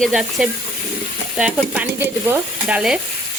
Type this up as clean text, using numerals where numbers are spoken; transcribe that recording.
যাচ্ছে। তো এখন পানি দিয়ে দেবো ডালে।